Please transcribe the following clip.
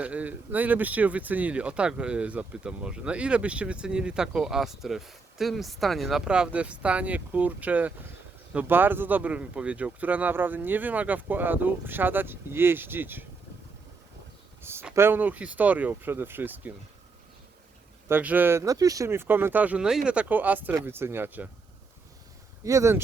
Na ile byście ją wycenili? O tak zapytam może. Na ile byście wycenili taką Astrę w tym stanie, naprawdę w stanie, kurczę, no bardzo dobry bym powiedział, która naprawdę nie wymaga wkładu, wsiadać, jeździć. Z pełną historią przede wszystkim. Także napiszcie mi w komentarzu, na ile taką Astrę wyceniacie. 1.